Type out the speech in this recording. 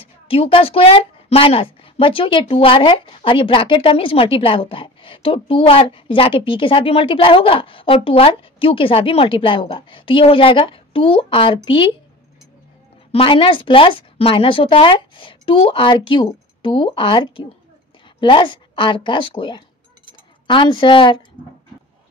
Q का square minus, बच्चों ये 2r है और ये ब्रैकेट का मीन्स मल्टीप्लाई होता है, तो 2r जाके p के साथ भी मल्टीप्लाई होगा और 2r q के साथ भी मल्टीप्लाई होगा, तो ये हो जाएगा 2rp minus plus minus होता है 2rq plus r का स्क्वायर। आंसर।